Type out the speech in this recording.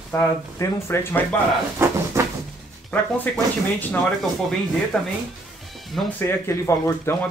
Tá tendo um frete mais barato. Para consequentemente, na hora que eu for vender também, não ser aquele valor tão